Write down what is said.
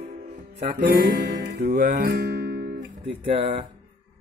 1, 2, 3.